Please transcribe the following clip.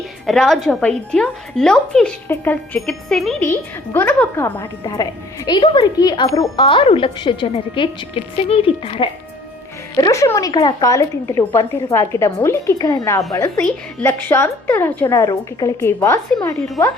ರಾಜವೈದ್ಯ ಲೋಕೇಶ್ ಟೆಕಲ್ ಚಿಕಿತ್ಸೆ ನೀಡಿ ಗುಣಮುಖ ಮಾಡಿದ್ದಾರೆ. ಇದುವರೆಗೆ ಅವರು 6 ಲಕ್ಷ ಜನರಿಗೆ ಚಿಕಿತ್ಸೆ ನೀಡಿದ್ದಾರೆ. ಋಷಿಮುನಿಗಳ ಕಾಲದಿಂದಲೂ ಬಂದಿರುವ ಗಿಡಮೂಲಿಕೆಗಳನ್ನು ಬಳಸಿ ಲಕ್ಷಾಂತರ ಜನ ರೋಗಿಗಳಿಗೆ ವಾಸಿ ಮಾಡಿರುವ.